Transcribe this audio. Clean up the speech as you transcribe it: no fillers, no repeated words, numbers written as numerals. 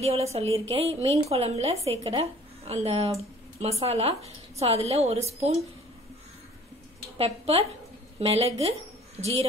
வீடியோவில் சொல்லியிருக்கேன், மீன் குழம்புல சேர்க்குற அந்த மசாலா. ஸோ அதில் ஒரு ஸ்பூன் பெப்பர், மிளகு, ஜீரகம்.